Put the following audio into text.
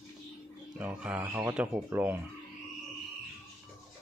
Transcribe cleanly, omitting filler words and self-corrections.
แล้วขาเขาก็จะหุบลง